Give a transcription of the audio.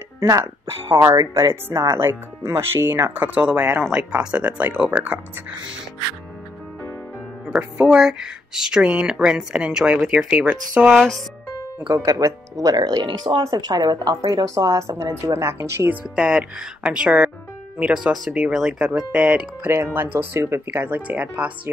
Not hard, but it's not like mushy, not cooked all the way. I don't like pasta that's like overcooked. Number 4, strain, rinse, and enjoy with your favorite sauce. Go good with literally any sauce. I've tried it with Alfredo sauce. I'm gonna do a mac and cheese with it. I'm sure tomato sauce would be really good with it. You can put it in lentil soup if you guys like to add pasta.